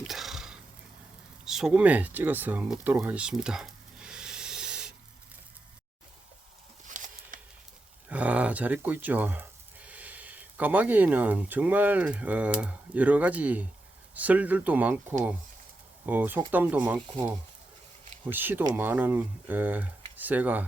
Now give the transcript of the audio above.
소금에 찍어서 먹도록 하겠습니다. 아, 잘 익고 있죠. 까마귀는 정말 여러 가지 설들도 많고 속담도 많고 시도 많은 새가.